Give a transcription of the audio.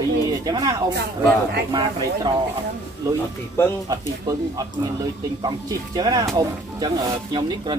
អញ្ចឹងណាអ៊ំកុមារក្រីក្រអត់លុយ អត់ទីពឹង អត់ទីពឹងអត់មានលុយទិញកង់ជិះអញ្ចឹងណាអ៊ំអញ្ចឹងខ្ញុំនេះគ្រាន់។